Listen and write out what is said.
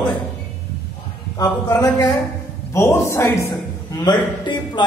आपको करना क्या है, both sides multiply.